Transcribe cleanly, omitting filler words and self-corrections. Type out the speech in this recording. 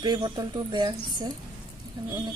Spray বটলটো বেয়া হৈছে, সেইকাৰণে।